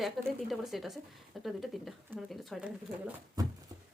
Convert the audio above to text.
একটাতে তিনটা করে সেট আছে, একটা দুইটা তিনটা, এখানে তিনটা ছয়টা হ্যাঙ্কি হয়ে গেল।